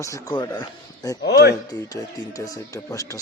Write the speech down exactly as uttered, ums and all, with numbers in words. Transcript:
আছে কয়টা? একটা, দুইটা, তিনটা, চারটা, পাঁচটা।